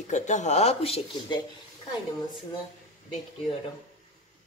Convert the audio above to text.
Daha bu şekilde kaynamasını bekliyorum.